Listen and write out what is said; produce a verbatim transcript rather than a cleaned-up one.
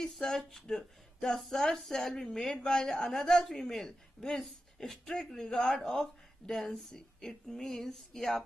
Searched. The search shall be made by another female with strict regard of decency. It means कि आप।